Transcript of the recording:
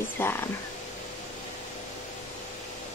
ສາມ.